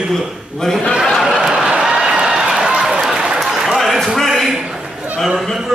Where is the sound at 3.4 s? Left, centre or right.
Centre.